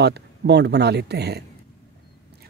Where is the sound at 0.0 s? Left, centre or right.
Right.